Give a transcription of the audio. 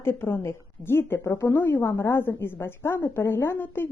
Про них. Діти, пропоную вам разом із батьками переглянути.